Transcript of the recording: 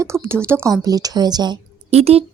খুব দ্রুত কমপ্লিট হয়ে যায়। ঈদের।